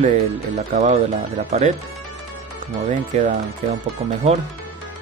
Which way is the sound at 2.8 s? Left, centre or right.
Right.